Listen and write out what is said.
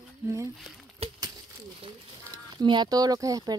Mira. Mira todo lo que desperdicia.